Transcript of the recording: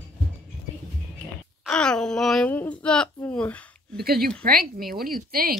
Okay. I don't mind. What was that for? Because you pranked me. What do you think?